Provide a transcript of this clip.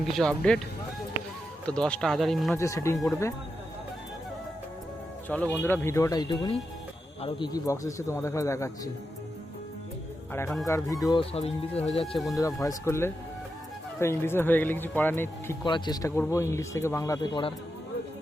কিছু আপডেট। তো 10টা হাজারই মনে হচ্ছে সেটিং করবে। চলো বন্ধুরা, ভিডিওটা এইটুকুনি। আরও কী কী বক্স এসেছে তোমাদের কাছে দেখাচ্ছি। আর এখনকার ভিডিও সব ইংলিশে হয়ে যাচ্ছে বন্ধুরা, ভয়েস করলে তো ইংলিশে হয়ে গেলে কিছু করার নেই, ঠিক করার চেষ্টা করবো ইংলিশ থেকে বাংলাতে করার।